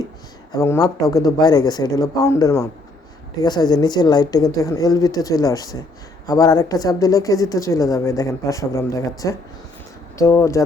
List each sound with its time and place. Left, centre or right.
0.5 s speech: centre